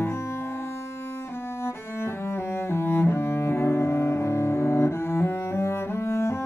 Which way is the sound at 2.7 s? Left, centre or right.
Left.